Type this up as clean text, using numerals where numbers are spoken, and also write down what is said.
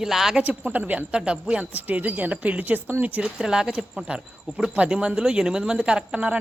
ఇలాగే చెప్పుకుంటారు. నువ్వు ఎంత డబ్బు, ఎంత స్టేజ్, ఎంత పెళ్లి చేసుకుని నీ చరిత్ర ఇలాగే చెప్పుకుంటారు. ఇప్పుడు 10 మందిలో 8 మంది కరెక్ట్ అన్నారంటే.